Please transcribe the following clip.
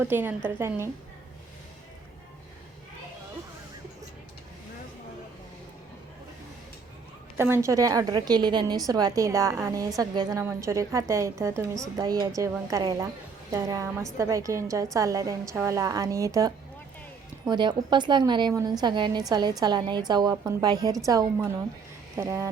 होते नंतर त्यांनी. तर मंचुरियन ऑर्डर केली त्यांनी सुरुवातीला आणि सगळेजण मंचुरियन खात्या इथं. तुम्हीसुद्धा या जेवण करायला. तर मस्तपैकी एन्जॉय चालला त्यांच्यावाला. आणि इथं उद्या उपवास लागणार आहे म्हणून सगळ्यांनी चले चला नाही जाऊ आपण बाहेर जाऊ म्हणून. तर.